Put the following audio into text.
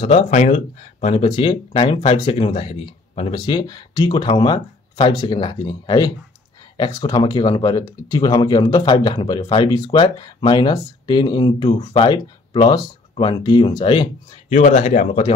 त फाइनल भनेपछि time 5 second हुँदाखेरि भनेपछि टीको ठाउँमा 5 सेकेन्ड राखिदिने है। एक्सको ठाउँमा के गर्नु पर्यो, टीको ठाउँमा के गर्नु त 5 राख्नु पर्यो। 5 square minus 10 into 5 plus 20 हुन्छ है। यो गर्दाखेरि हाम्रो कति।